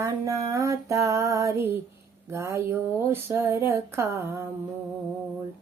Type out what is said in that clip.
નાના તારી ગાયો સરખા મૂલ.